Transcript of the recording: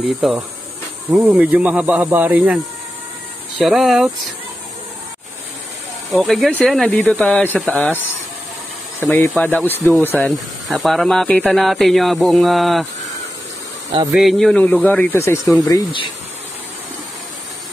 Dito. Medyo mahaba-haba rin yan. Shoutouts! Okay guys, yan, nandito tayo sa taas. Sa may padausdusan. Para makita natin yung buong venue ng lugar dito sa Stonebridge.